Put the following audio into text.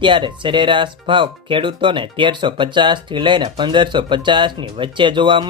અત્યારે સરેરાશ ભાવ ખેડૂતોને 1350થી લઈને 1550ની વચ્ચે જોવા.